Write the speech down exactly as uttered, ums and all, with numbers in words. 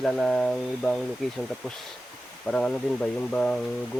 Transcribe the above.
Ng ibang location, tapos parang ano din ba yung bang.